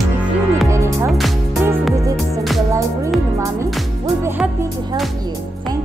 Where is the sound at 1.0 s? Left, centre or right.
Centre.